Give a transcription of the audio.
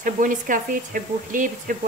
تحبوا نسكافيه، تحبوا حليب، تحبوا.